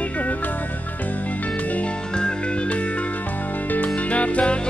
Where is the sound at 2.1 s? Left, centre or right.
Centre.